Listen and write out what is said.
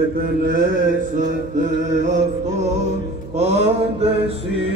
Επαινέσατε Αυτόν πάντες.